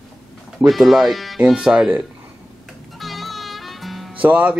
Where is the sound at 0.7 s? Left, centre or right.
Centre.